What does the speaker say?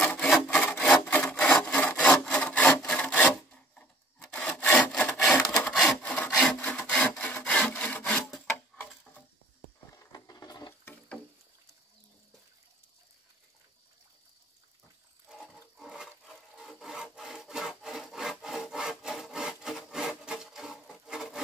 (no speech)